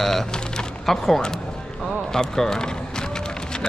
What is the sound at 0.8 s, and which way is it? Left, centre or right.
Speech, centre.